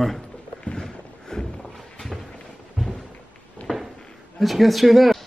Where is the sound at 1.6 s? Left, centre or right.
Centre.